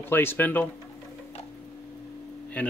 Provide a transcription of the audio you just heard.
Play spindle and